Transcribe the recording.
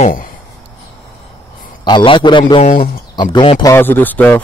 I like what I'm doing. I'm doing positive stuff.